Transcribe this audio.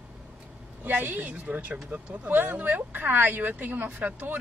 E aí, Ela sempre fez isso durante a vida toda dela. quando eu caio, eu tenho uma fratura.